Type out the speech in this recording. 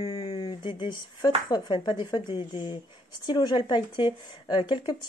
Des feutres, enfin pas des feutres, des stylos gel pailletés, quelques petits.